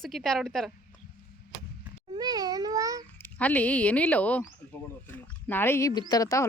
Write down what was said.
ಕಿತ್ತಾರ ಹೊಡಿತಾರ. ಅಲ್ಲಿ ಏನೂ ಇಲ್ಲ. ನಾಳೆ ಈಗ ಬಿತ್ತಾರತ್ತ.